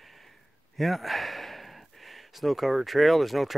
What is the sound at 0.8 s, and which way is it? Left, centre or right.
Speech, centre.